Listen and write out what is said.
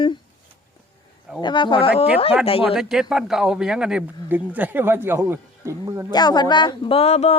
เอา แต่ว่า งวดละ 7,000 งวดละ 7,000 ก็เอาไปหยังอันนี้ ดึงใจว่าสิเอาเป็นหมื่น เจ้าเพิ่นว่า บ่ บ่